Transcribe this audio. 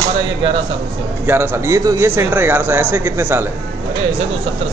हमारा ये 11 सालों से। 11 साल। ये तो ये सेंटर है 11 साल, ऐसे कितने साल है? अरे ऐसे तो 70।